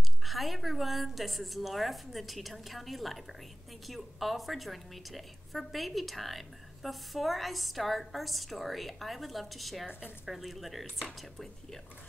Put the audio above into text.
Hi everyone, this is Laura from the Teton County Library. Thank you all for joining me today for Baby Time. Before I start our story, I would love to share an early literacy tip with you.